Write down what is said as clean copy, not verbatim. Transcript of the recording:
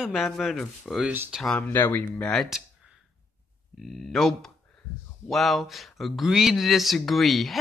Remember the first time that we met? Nope. Well, agree to disagree.